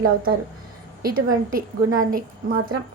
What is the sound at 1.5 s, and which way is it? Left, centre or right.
A woman's voice, right.